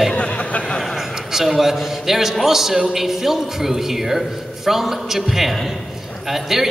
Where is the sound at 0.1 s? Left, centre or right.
Left.